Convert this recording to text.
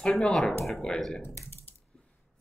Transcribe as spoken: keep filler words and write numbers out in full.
설명하려고 할 거야, 이제.